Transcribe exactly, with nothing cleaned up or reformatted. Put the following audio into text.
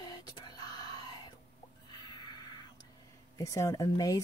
For life. They sound amazing.